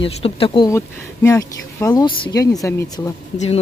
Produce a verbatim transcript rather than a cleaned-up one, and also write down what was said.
Нет, чтобы такого вот мягких волос я не заметила.